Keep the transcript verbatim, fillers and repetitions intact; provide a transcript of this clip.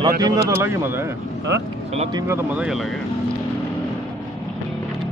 सलातीन का तो अलग ही मज़ा है। हाँ? सलातीन का तो मज़ा ही अलग है।